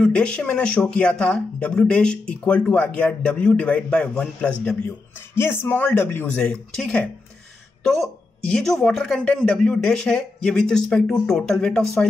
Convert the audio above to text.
Dash से मैंने show किया था, W dash equal to आ गया W divide by 1 plus W। ये स्मॉल डब्ल्यूज है, ठीक है। तो ये जो water content W dash है ये with respect to total weight of soil।